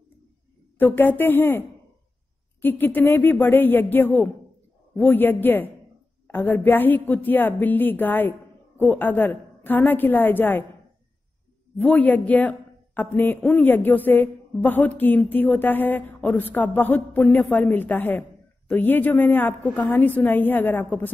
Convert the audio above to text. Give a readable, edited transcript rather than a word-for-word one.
तो कहते हैं कि कितने भी बड़े यज्ञ हो, वो यज्ञ अगर ब्याही कुतिया, बिल्ली, गाय को अगर खाना खिलाया जाए, वो यज्ञ अपने उन यज्ञों से बहुत कीमती होता है और उसका बहुत पुण्य फल मिलता है। तो ये जो मैंने आपको कहानी सुनाई है, अगर आपको पसंद।